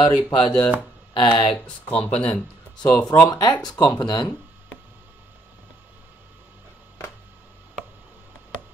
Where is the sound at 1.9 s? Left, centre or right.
Centre.